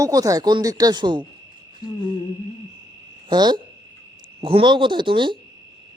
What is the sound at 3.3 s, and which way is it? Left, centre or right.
Speech, centre.